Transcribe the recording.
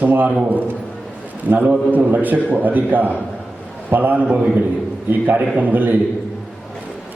ಸುಮಾರು 40 ಲಕ್ಷಕ್ಕೂ ಅಧಿಕ ಫಲಾನುಭವಿಗಳಿಗೆ ಈ ಕಾರ್ಯಕ್ರಮದಲ್ಲಿ.